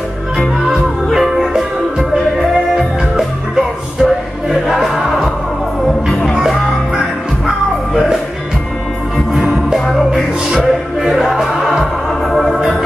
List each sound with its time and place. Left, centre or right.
1.1 s music: centre
7.4 s music: centre
9.8 s music: centre